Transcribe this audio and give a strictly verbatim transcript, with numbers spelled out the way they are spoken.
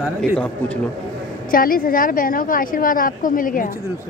एक आप पूछ लो। चालीस हजार बहनों का आशीर्वाद आपको मिल गया। निश्चित रूप से।